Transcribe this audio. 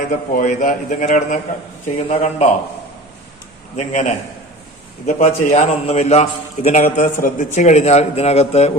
ഇത് പോയത്. ഇതിങ്ങനെ കിടന്ന് ചെയ്യുന്ന കണ്ടോ? ഇതിങ്ങനെ ഇതിപ്പോ ചെയ്യാനൊന്നുമില്ല. ഇതിനകത്ത് ശ്രദ്ധിച്ചു കഴിഞ്ഞാൽ ഇതിനകത്ത്.